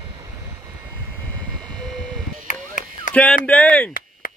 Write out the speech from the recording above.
Ken Dane.